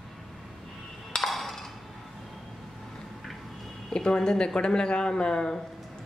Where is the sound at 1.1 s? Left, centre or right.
Centre.